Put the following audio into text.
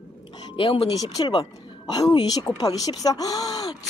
예언분 27번. 아유, 20 곱하기 14.